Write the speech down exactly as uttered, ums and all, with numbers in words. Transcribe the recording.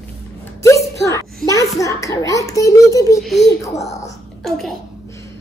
This part, that's not correct. They need to be equal. Okay.